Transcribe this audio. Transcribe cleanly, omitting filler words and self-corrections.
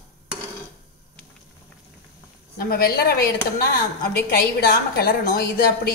நம்ம வெள்ளை ரவை எடுத்தோம்னா அப்படியே கைவிடாமல் கிளறணும். இது அப்படி